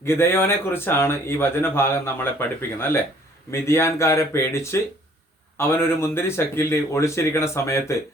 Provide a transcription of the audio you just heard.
ഗിദെയോനെ കുറിച്ചാണ് ഈ വചനഭാഗം നമ്മളെ പഠിപ്പിക്കുന്നത് അല്ലേ? മിദിയാൻകാരെ പേടിച്ച് അവനൊരു മുന്തിരി ചക്കിൽ ഒളിച്ചിരിക്കുന്ന സമയത്ത്